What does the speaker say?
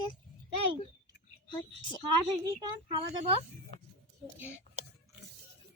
এই হচ্ছে। খাওয়া ফেলছি, খাওয়া দেবো।